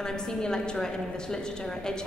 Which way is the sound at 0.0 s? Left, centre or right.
Centre.